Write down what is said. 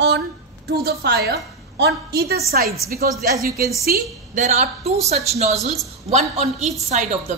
On to the fire on either sides, because as you can see there are two such nozzles, one on each side of the